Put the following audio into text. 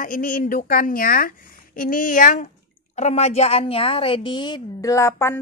Ini indukannya, ini yang remajaannya ready 8